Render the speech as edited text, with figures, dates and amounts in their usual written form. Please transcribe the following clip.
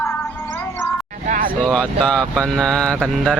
So आता आपण कंधार.